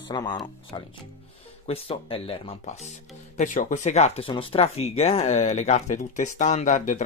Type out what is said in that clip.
La mano sale in cima. Questo è l'Herman Pass. Perciò queste carte sono strafighe, le carte tutte standard.